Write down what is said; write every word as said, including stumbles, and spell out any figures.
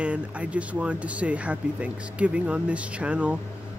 And I just wanted to say happy Thanksgiving on this channel.